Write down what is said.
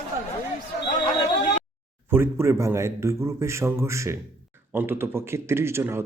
ফরিদপুরের ভাঙ্গায় দুই গ্রুপের সংঘর্ষে অন্ততপক্ষে ৩০ জন আহত।